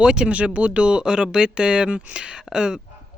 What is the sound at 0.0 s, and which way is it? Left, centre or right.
Speech, right.